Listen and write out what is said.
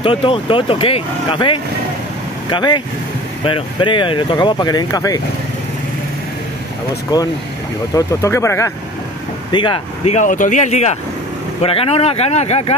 Toto, Toto, ¿qué? ¿Café? ¿Café? Bueno, espere, le tocamos para que le den café. Vamos con el viejo Toto. Toque por acá. Diga, diga, Otoniel, diga. Por acá no, no, acá no, acá, acá.